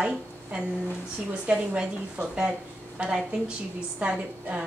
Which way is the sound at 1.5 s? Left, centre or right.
Right.